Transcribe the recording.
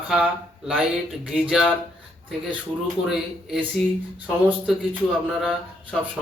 পাখা, light, geyser থেকে শুরু করে এসি সমস্ত কিছু আপনারা সব।